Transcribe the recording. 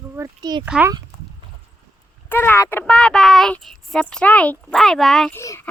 वरती एक आहे. चला तर bye bye, subscribe, bye bye.